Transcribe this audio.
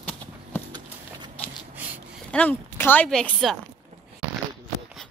And I'm Kai Baxter.